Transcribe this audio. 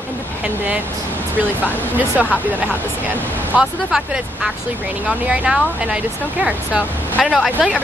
Independent. It's really fun. I'm just so happy that I have this again. Also, the fact that it's actually raining on me right now and I just don't care. So I don't know. I feel like every